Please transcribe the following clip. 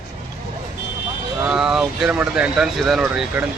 ಹುಕ್ಕೇರಿ ಮಠದ ಎಂಟ್ರೆನ್ಸ್ ಇದೆ ನೋಡ್ರಿ ಈ ಕಡೆಯಿಂದ.